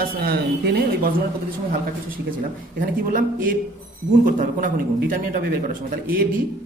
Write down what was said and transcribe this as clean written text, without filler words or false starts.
টেনে ওই বজ্রগুণন পদ্ধতির সময় হালকা কিছু শিখেছিলাম। এখানে কি বললাম? এ গুণ করতে হবে, কোনাকুনি গুণ, ডিটারমিনেন্ট অফ এ বের করার সময়। তাহলে এ ডি।